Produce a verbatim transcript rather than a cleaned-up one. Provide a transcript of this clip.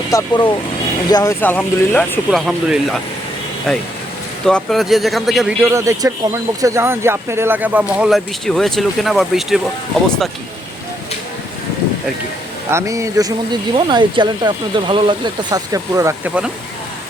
তারপরেও যা হয়েছে আলহামদুলিল্লাহ, শুক্র আলহামদুলিল্লাহ। এই তো আপনারা যে যেখান থেকে ভিডিওটা দেখছেন কমেন্ট বক্সে জানান যে আপনার এলাকা বা মহল্লায় বৃষ্টি হয়েছিল কিনা বা বৃষ্টির অবস্থা কী আর কি। আমি জসীমউদ্দিন জীবন, আর এই চ্যানেলটা আপনাদের ভালো লাগলে একটা সাবস্ক্রাইব করে রাখতে পারেন।